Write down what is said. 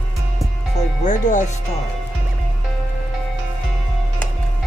It's like, where do I start?